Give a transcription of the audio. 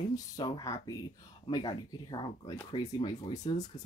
I'm so happy. Oh my god, you could hear how like crazy my voice is because